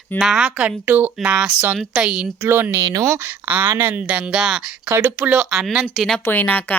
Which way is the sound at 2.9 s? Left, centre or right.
Right.